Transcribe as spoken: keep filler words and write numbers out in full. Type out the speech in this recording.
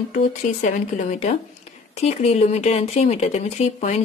two three seven kilometer, three kilometer and three meter, that means three point.